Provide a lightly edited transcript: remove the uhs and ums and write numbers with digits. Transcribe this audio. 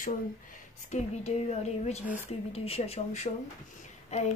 Sean Scooby-Doo, or the original Scooby-Doo shirt on Sean. And